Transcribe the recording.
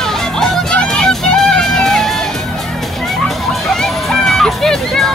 You can't.